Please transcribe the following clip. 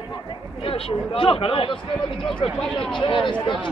Giocalo! Lo schema di gioco è palla c'è, resta.